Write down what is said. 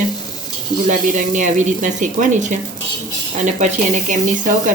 ગુલાબી રંગની આવી રીતના શેકવાની છે અને પછી એને કેમની સર્વ.